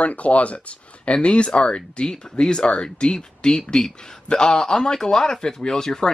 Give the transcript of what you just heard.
Front closets. And these are deep. These are deep, deep, deep. Unlike a lot of fifth wheels, your front